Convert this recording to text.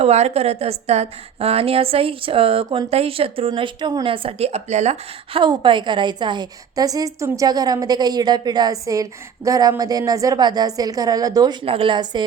वार करत असतात आणि असाही कोणताही शत्रू नष्ट होण्यासाठी आपल्याला हा उपाय करायचा आहे. तसेच तुमच्या घरामध्ये काही इडापिडा असेल, घरामध्ये नजरबाधा असेल, घराला दोष लागला असेल.